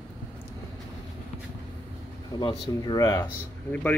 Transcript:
How about some giraffes? Anybody